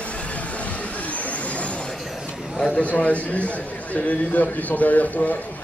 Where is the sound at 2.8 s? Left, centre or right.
Left.